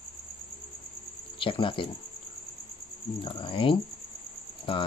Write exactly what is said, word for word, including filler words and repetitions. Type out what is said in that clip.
Check natin. nine.